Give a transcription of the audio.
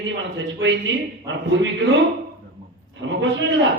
మనం చచ్చిపోయింది మన పూర్వీకులు ధర్మం కోసమే కదా.